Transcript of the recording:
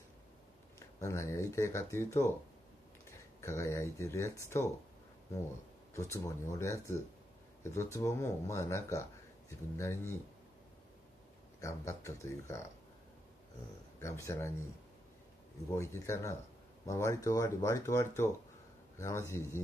まあ何が言いたいかというと、輝いてるやつと、もうドツボにおるやつ、ドツボもまあなんか自分なりに頑張ったというか、がむしゃらに動いてたら、まあ割と割と割と楽しい人